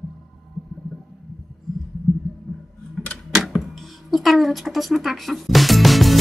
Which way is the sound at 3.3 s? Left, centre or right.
Centre.